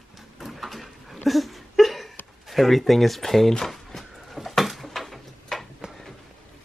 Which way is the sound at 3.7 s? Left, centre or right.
Centre.